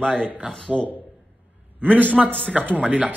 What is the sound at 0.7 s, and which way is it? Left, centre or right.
Speech, centre.